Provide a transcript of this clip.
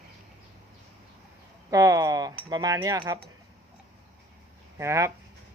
ก็ประมาณนี้ครับ เห็นไหมครับ